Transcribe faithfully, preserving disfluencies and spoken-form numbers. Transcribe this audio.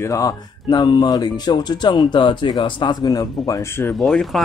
的啊。那么领袖之证的这个 Starscream 呢，不管是 Voyage。